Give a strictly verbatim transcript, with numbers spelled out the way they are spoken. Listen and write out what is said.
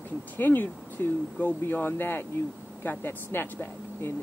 Continued to go beyond that, you got that snatch back. And